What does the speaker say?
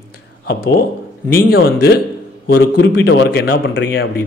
அப்போது நீங்கள் வந்து ஒரு குறிப்பிட்ட ஒர்க் என்ன பண்ணுறீங்க அப்படின்னா.